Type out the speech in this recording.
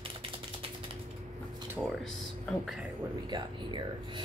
Taurus. Okay, what do we got here?